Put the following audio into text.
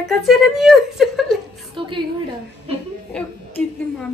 একা ছেড়ে দিয়ে চলে। তোকে ঘোড়া। কিন্তু।